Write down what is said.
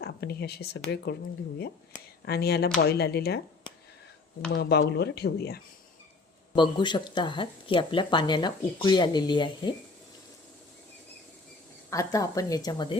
आपण हे असे सगळे करून घेऊया आणि याला बॉईल आलेल्या बाऊलवर ठेवूया. बघू शकता आहात की आपल्या पाण्याला उकळी आलेली आहे. आता आपण याच्यामध्ये